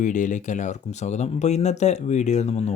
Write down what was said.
വീഡിയോയിലേക്ക് എല്ലാവർക്കും സ്വാഗതം. അപ്പോൾ ഇന്നത്തെ വീഡിയോയിൽ നമ്മൾ